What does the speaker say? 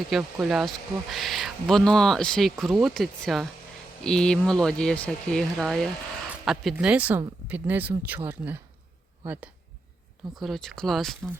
Таке в коляску. Воно ще й крутиться, і мелодія всякі грає. А під низом чорне. От. Ну, коротше, класно.